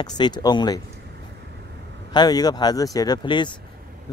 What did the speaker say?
Exit only。还有一个牌子写着 Please。